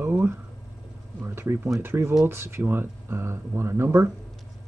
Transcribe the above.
Or 3.3 volts if you want a number.